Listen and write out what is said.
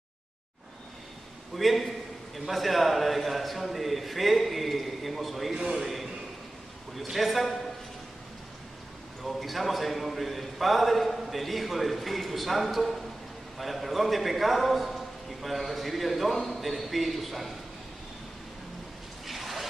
Muy bien, en base a la declaración de fe que hemos oído de Julio César, lo bautizamos en el nombre del Padre, del Hijo, del Espíritu Santo, para perdón de pecados y para recibir el don del Espíritu Santo.